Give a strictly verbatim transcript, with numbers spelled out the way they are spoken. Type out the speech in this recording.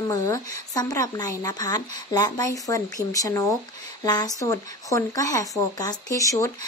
มอสำหรับนายณภัทรและใบเฟิร์นพิมพ์ชนก ล่าสุดคนก็แห่โฟกัสที่ชุด